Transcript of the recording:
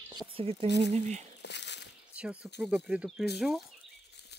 С витаминами. Сейчас супруга предупрежу.